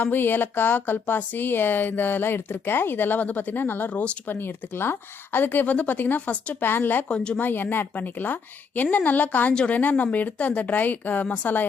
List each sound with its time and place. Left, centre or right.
0.0 s speech: left
4.3 s speech: left
6.7 s speech: left